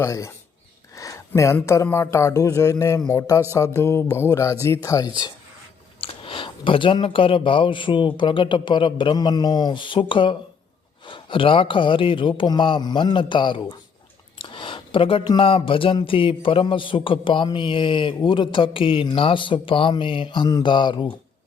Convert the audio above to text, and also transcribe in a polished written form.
કહે ને અંતરમાં ટાઢું જોઈને મોટા સાધુ બહુ રાજી થાય છે. ભજન કર ભાવશું પ્રગટ પર બ્રહ્મનું, સુખ રાખ હરિ રૂપમાં મન તારું. પ્રગટના ભજનથી પરમ સુખ પામીએ, ઉર થકી નાશ પામે અંધારું.